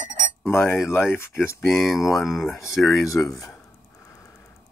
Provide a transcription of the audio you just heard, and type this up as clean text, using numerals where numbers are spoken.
My life just being one series of